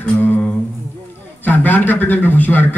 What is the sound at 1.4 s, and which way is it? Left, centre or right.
A man's voice, left.